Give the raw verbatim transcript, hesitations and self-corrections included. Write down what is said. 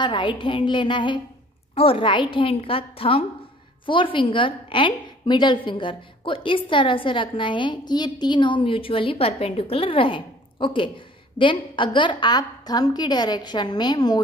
Right hand लेना है और राइट हैंड का thumb, fore finger and middle finger को इस तरह से रखना है कि ये तीनों म्यूचुअली परपेंडिकुलर रहें। ओके, then अगर आप थंब की डायरेक्शन में।